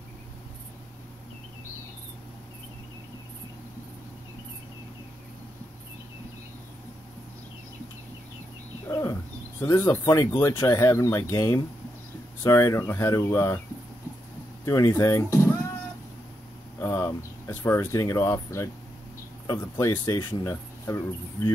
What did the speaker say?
Oh, so this is a funny glitch I have in my game. Sorry, I don't know how to do anything as far as getting it off of the PlayStation to have it review.